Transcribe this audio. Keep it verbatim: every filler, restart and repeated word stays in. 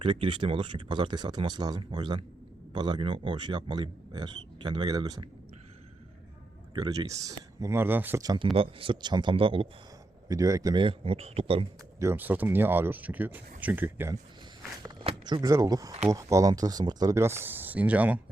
Kürek giriştiğim olur. Çünkü pazartesi atılması lazım. O yüzden pazar günü o işi yapmalıyım eğer kendime gelebilirsem. Göreceğiz. Bunlar da sırt çantamda, sırt çantamda olup videoya eklemeyi unuttuklarım. Diyorum, sırtım niye ağrıyor? Çünkü çünkü yani. Şu güzel oldu. Bu bağlantı zımbırtıları biraz ince ama.